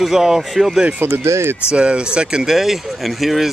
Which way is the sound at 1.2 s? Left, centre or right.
Right.